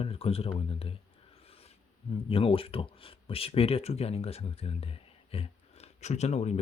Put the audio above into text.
건설하고 있는데 영하 50도, 뭐 시베리아 쪽이 아닌가 생각되는데, 예. 출전은 우리.